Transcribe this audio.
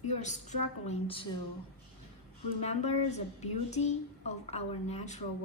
You are struggling to remember the beauty of our natural.